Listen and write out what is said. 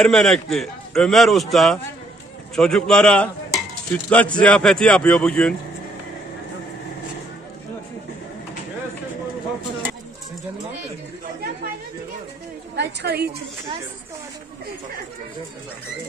Ermenekli Ömer Usta çocuklara sütlaç ziyafeti yapıyor bugün. Ben çıkarayım.